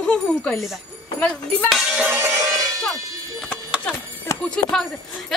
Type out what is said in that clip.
हूं हूं कइले बा हमर दिमाग। चल चल, कुछ ढंग से।